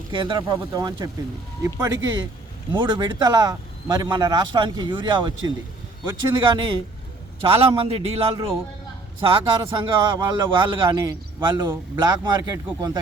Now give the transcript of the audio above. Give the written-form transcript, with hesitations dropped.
కేంద్ర ప్రభుత్వం అని చెప్పింది. ఇప్పటికీ 3 విడతల మరి మన రాష్ట్రానికి యూరియా వచ్చింది. కానీ చాలామంది డీలర్లు, సహకార సంఘ వాళ్ళు కానీ వాళ్ళు బ్లాక్ మార్కెట్కు కొంత.